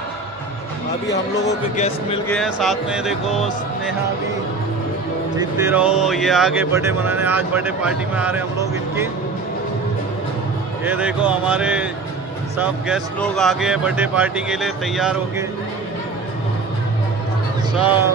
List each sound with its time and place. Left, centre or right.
1.8 s speech: centre
2.2 s speech: centre
5.4 s speech: centre
10.9 s speech: centre
17.7 s speech: centre